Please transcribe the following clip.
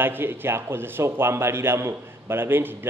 Kyakozesa okwambaliramu, balabe nti.